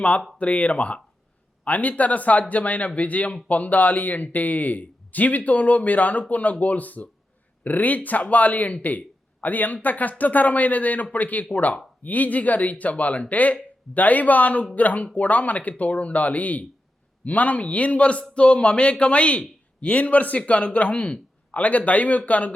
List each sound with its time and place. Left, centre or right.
0.3 s speech: left